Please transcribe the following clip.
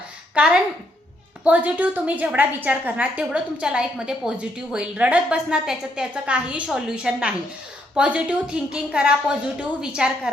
कारण पॉझिटिव्ह तुम्ही जेवढा विचार करणार तेवढं तुमच्या लाईफमध्ये पॉझिटिव्ह होईल. रडत बसणार त्याचं काही सॉल्युशन नाही. पॉझिटिव्ह थिंकिंग करा, पॉझिटिव्ह विचार करा.